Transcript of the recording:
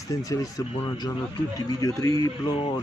Esistenzialista, buona giornata a tutti, video triplo.